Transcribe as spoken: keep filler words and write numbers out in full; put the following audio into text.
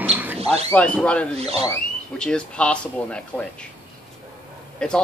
I slice right into the arm, which is possible in that clinch. It's